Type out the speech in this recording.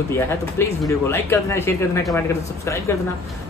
दिया है। तो प्लीज़ वीडियो को लाइक कर देना, शेयर कर देना, कमेंट कर देना, सब्सक्राइब कर देना।